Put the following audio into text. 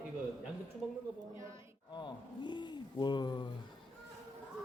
이거 양배추 먹는 거 보면. 와.